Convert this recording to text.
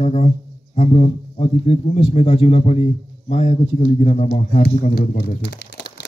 हाम्रो अधिकृत उमेश मेहताज्यूलाई पनि मायाको चिनो लिइदिन म हार्दिक अनुरोध गर्दछु।